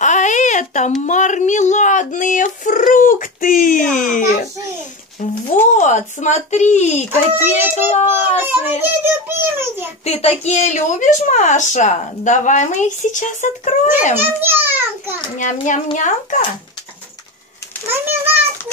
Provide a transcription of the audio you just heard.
А это мармеладные фрукты. Да, вот, смотри, какие классные. Мои любимые. Ты такие любишь, Маша? Давай мы их сейчас откроем. Ням-ням-нямка. Ням-ням-нямка. Мармеладные.